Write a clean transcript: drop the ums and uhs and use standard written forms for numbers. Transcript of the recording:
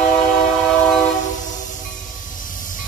(no speech)